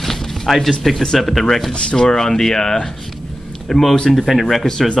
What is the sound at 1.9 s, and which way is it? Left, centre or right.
Speech, centre.